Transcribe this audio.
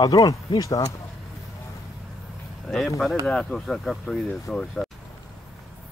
A dron? Ništa, a? E, pa ne znam ja to sad kako to ide, to je sad.